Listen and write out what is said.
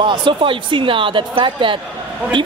So far you've seen that fact that even